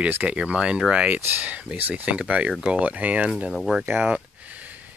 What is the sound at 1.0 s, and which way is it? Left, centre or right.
Speech, right.